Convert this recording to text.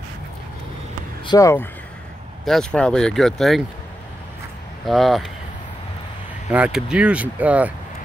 So that's probably a good thing. And I could use